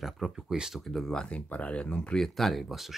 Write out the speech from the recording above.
Era proprio questo che dovevate imparare, a non proiettare il vostro